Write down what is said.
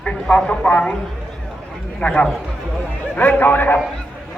เป็นต่อสมหวัง นะครับ เล่นเขานะครับ